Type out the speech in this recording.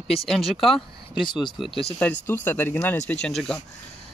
Надпись NGK присутствует. То есть это тут стоит оригинальная свеча NGK.